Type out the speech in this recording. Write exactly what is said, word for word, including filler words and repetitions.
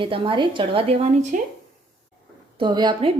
તમારે ચડવા દેવાની છે. તો હવે આપણે